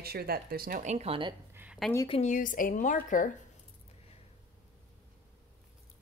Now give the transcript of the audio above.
Make sure that there's no ink on it. And you can use a marker.